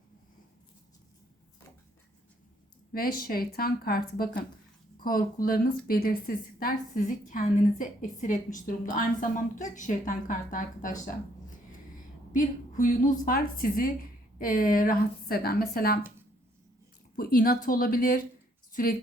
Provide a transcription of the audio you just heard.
Ve şeytan kartı, bakın korkularınız, belirsizlikler sizi kendinize esir etmiş durumda. Aynı zamanda diyor ki şeytan kartı arkadaşlar. Bir huyunuz var sizi rahatsız eden. Mesela bu inat olabilir. Sürekli